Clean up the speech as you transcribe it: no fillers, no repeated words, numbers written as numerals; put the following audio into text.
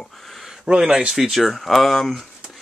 Really nice feature.